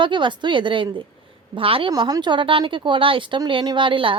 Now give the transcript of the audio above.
వస్తూ ఎదురైంది. భార్య మొహం చూడటానికి కూడా ఇష్టం లేనివాడిలా.